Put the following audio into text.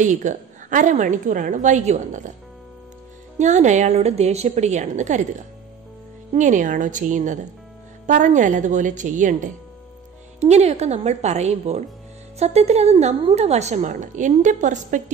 Colleague അരമണിക്കൂറാണ് വൈകി വന്നത്. ഞാൻ അയാളോട് ദേഷ്യപ്പെടുകയാണെന്ന് കരുതുക. ഇങ്ങനെയാണോ ചെയ്യുന്നത്? പറഞ്ഞാൽ അതുപോലെ ചെയ്യണ്ടേ? ഇങ്ങനെയൊക്കെ നമ്മൾ പറയുമ്പോൾ സത്യത്തിൽ അത് നമ്മുടെ വശമാണ്, എന്റെ പെർസ്പെക്റ്റീവ്.